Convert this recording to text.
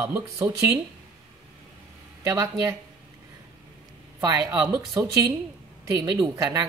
Mức số 9 các bác nhé. Phải ở mức số 9 thì mới đủ khả năng.